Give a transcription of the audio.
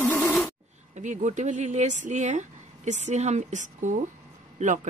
अब ये गोटे वाली लेस ली है, इससे हम इसको लॉक।